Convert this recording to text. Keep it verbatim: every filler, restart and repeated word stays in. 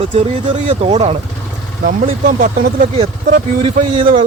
ചെറിയ ചെറിയ തോടാണ്. നമ്മളിപ്പം പട്ടണത്തിലൊക്കെ എത്ര പ്യൂരിഫൈ ചെയ്ത വെള്ളം.